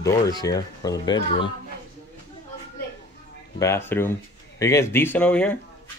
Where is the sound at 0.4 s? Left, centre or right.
Centre.